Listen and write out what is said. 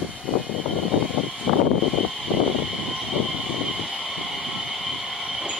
(no speech)